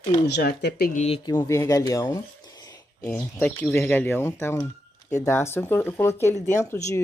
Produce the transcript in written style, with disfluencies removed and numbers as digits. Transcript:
Eu já até peguei aqui um vergalhão. Tá aqui o vergalhão, tá um pedaço. Eu coloquei ele dentro de